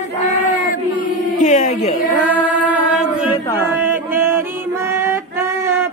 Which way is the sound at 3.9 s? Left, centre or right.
Centre.